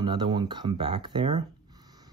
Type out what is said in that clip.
Another one come back there.